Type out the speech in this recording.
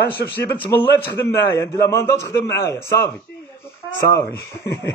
نشوف شي بنت من ال live تخدم معايا، ندير لها mandat وتخدم معايا. صافي صافي.